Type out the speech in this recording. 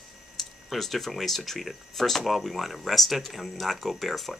There's different ways to treat it. First of all, we want to rest it and not go barefoot.